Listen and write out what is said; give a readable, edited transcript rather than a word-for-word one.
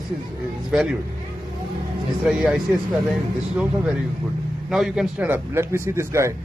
Is valued. जिस तरह ये ICS कर रहे हैं, this is also very good. Now you can stand up. Let me see this guy.